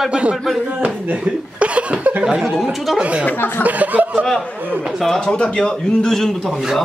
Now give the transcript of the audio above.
빨리 빨리 빨리. 야, 이거 너무 쪼잔하다, 야. 자, 저부터 할게요. 윤두준부터 갑니다.